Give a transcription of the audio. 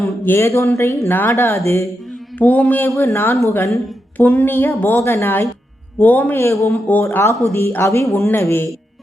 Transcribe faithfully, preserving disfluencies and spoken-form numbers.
ஏதொன்றை நாடாது பூமேவு நான்முகன் புண்ணிய போகனாய் ஓமேவும் ஓர் ஆகுதி அவி உண்ணவே.